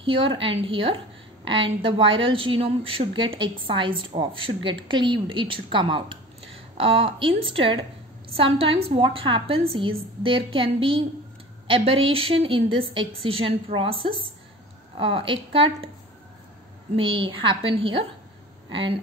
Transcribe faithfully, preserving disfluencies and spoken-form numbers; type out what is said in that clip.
Here and here, and the viral genome should get excised off, should get cleaved, it should come out. Uh, instead, sometimes what happens is there can be aberration in this excision process. Uh, a cut may happen here and